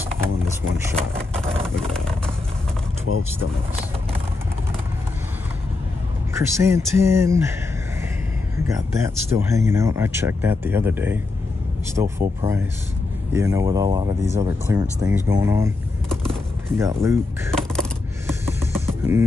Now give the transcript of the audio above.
All in this one shot. Look at that. 12 stomachs. Chrysanthemum. I got that still hanging out. I checked that the other day. Still full price. You know, with a lot of these other clearance things going on. You got Luke.